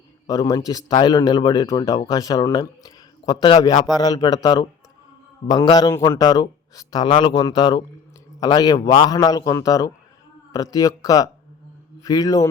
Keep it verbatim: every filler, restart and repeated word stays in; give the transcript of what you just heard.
వారు మంచి స్థాయిలో నిలబడేటువంటి అవకాశాలు ఉన్నాయి. కొత్తగా వ్యాపారాలు పెడతారు, బంగారం కొంటారు, స్థలాలు కొంటారు, అలాగే వాహనాలు కొంటారు. ప్రతి ఒక్క ఫీల్డ్లో.